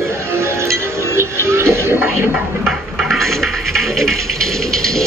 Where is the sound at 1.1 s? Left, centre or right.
Right.